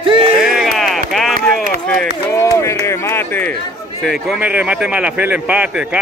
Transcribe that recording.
Pega, cambio, se come remate. Se come remate Malafé el empate.